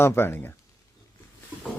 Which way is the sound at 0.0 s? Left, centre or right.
Left.